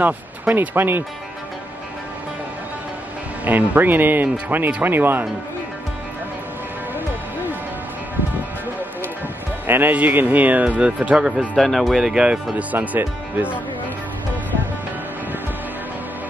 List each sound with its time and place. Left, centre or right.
0.0 s speech: right
3.4 s speech: right
9.7 s speech: right
11.2 s speech: centre
12.1 s speech: centre
12.7 s speech: right